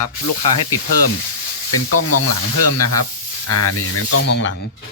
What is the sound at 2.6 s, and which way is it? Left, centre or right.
Speech, left.